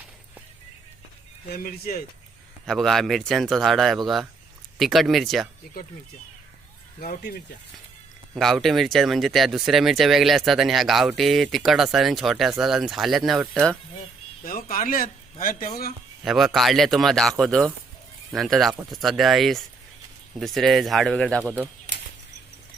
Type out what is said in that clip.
या मिरची आहेत. ह्या बघा, हा मिरच्यांचं झाड आहे बघा, तिखट मिरच्या. तिखट मिरच्या, गावठी मिरच्या. गावठी मिरच्या म्हणजे त्या दुसऱ्या मिरच्या वेगळ्या असतात आणि ह्या गावठी तिखट असतात आणि छोट्या असतात आणि झाल्यात नाही वाटतं. तेव्हा काढल्यात बाहेर, तेव्हा का. ह्या बघा, काढल्या, तुम्हाला दाखवतो, नंतर दाखवतो. सध्या ही दुसरे झाड वगैरे दाखवतो.